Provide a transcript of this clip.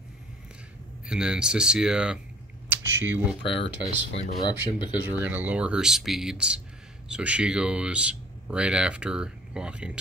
And then Cissia, she will prioritize Flame Eruption because we're going to lower her speeds. So she goes right after Walking.